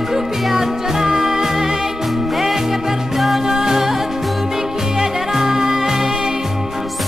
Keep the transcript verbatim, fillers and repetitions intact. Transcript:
Tu piangerai e che perdono tu mi chiederai.